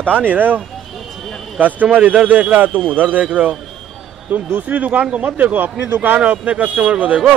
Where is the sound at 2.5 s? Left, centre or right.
Right.